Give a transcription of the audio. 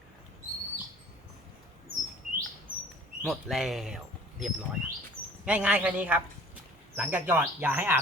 หมดแล้วเรียบร้อยครับ ง่ายๆแค่นี้ครับ หลังจากหยอดอย่าให้อาบ